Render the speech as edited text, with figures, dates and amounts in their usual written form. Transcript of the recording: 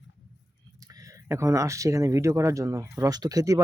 এখন আসছি এখানে ভিডিও করার জন্য। রস তো খেতেই।